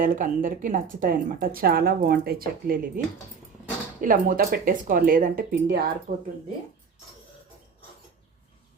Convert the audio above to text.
పిల్లలకి అందరికీ నచ్చుతాయి అన్నమాట. చాలా బాగుంటాయి చక్లీలు ఇవి. ఇలా మూత పెట్టేసుకోవాలి, లేదంటే పిండి ఆరిపోతుంది.